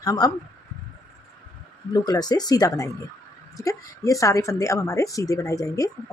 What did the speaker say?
हम अब blue colour से सीधा बनाएंगे, ठीक है। ये सारे फंदे अब हमारे सीधे बनाए जाएंगे।